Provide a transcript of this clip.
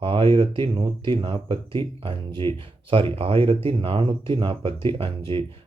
1145, sorry, 1445.